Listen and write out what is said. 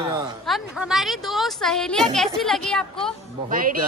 हमारी दो सहेलियां कैसी लगी आपको? बहुत।